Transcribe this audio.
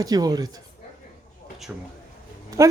Хотів говорити. Чому?